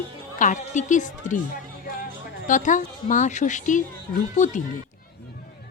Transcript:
কার্তিকের স্ত্রী তথা মা ষষ্ঠীর রূপও তিনি।